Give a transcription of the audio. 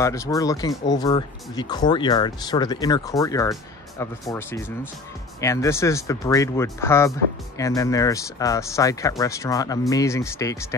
As we're looking over the courtyard, sort of the inner courtyard of the Four Seasons, and this is the Braidwood Pub, and then there's a Sidecut restaurant, amazing steaks.